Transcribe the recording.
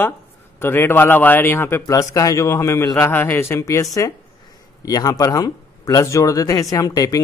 तो रेड वाला वायर यहाँ पे प्लस का है जो हमें मिल रहा है SMPS से। यहाँ पर हम प्लस जोड़ देते हैं, इसे हम टेपिंग।